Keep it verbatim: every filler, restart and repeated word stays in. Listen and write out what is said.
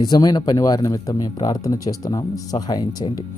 నిజమైన పనివారి నిమిత్తం మేము ప్రార్థన చేస్తున్నాం, సహాయం చేయండి.